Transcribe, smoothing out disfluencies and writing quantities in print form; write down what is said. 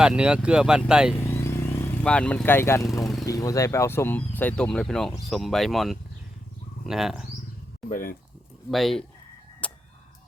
บ้านเหนือเกลือบ้านใต้ บ้านมันไกลกันหนุ่มขี่มอเตอร์ไซค์ไปเอาส้มใส่ต้มเลยพี่น้องส้มใบมอน นะฮะ ใบ ใบ